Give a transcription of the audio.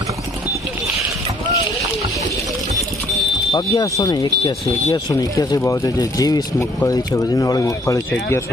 1181, 1181 ભાવ છે. જે G20 મગફળી છે, વજનવાળી મગફળી છે, 1100.